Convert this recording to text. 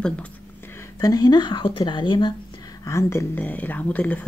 بالنص. فأنا هنا هحط العلامة عند العمود اللي في.